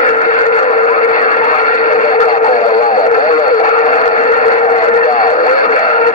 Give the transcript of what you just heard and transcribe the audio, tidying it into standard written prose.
Job well done.